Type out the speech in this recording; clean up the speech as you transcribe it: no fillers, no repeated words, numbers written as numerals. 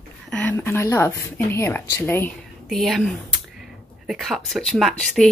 And I love in here actually the cups which match the